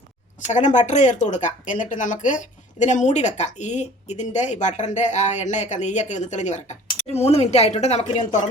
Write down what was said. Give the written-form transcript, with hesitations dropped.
ശകലം ബട്ടർ ചേർത്ത് കൊടുക്കാം. എന്നിട്ട് നമുക്ക് ഇതിനെ മൂടി വെക്കാം. ഇതിന്റെ ഈ ബട്ടറിന്റെ ആ എണ്ണയൊക്കെ നെയ്യൊക്കെ ഒന്ന് തെളിഞ്ഞ് വരട്ടെ. ഒരു 3 മിനിറ്റ് ആയിട്ടുണ്ട്. നമുക്കിനി ഒന്ന് തുറന്ന്.